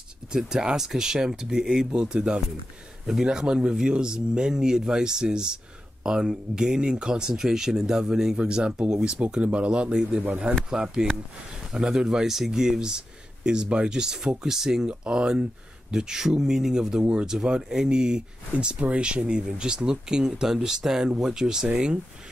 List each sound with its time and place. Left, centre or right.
0.3 s speech: centre
9.2 s speech: right; by 14.9 s centre
14.9 s speech: right